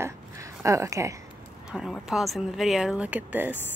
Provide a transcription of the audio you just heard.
Oh, okay. Hold on, we're pausing the video to look at this.